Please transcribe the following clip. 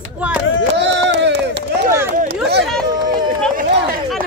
Squad. Yes. You are useless.